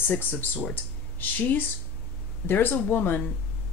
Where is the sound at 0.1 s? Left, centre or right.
Left.